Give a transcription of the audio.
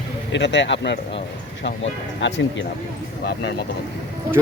এটাতে আপনার সহমত আছেন কিনা আপনি বা আপনার মতামত কি?